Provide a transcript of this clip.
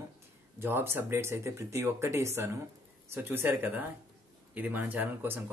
Jobs updates అయితే ప్రతి ఒక్కటి ఇస్తాను. సో చూశారు కదా, ఇది మన ఛానల్ కోసం.